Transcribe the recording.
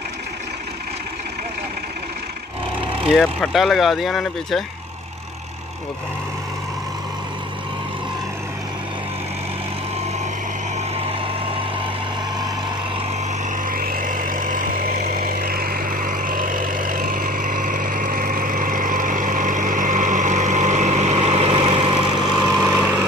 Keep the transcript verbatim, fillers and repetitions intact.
ये फट्टा लगा दिया उन्होंने पीछे। वो।